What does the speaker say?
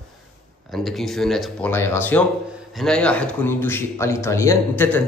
عندك une fenêtre pour l'aération. هنايا حتكون une douche à l'italienne. انت.